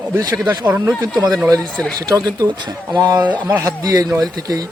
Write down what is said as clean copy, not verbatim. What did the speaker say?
অভিষেক দাস অরণ্য কিন্তু আমাদের নড়াইলের ছেলে, সেটাও কিন্তু আমার হাত দিয়ে এই নড়াইল থেকেই।